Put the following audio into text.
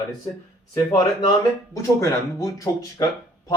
Sefaretname bu çok önemli. Bu çok çıkar.